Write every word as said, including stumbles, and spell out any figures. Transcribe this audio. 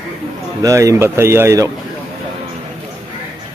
ഇത് അമ്പത്തയ്യായിരം.